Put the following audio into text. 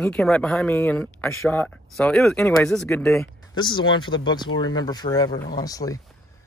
He came right behind me and I shot. So it was, anyways, it's a good day. This is the one for the books we'll remember forever, honestly.